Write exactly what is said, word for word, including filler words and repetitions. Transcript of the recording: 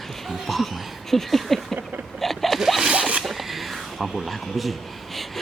เห็นปากไหม ความโหดร้ายของผู้หญิง